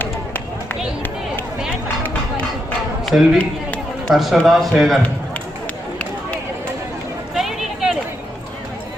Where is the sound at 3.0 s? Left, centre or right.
Centre.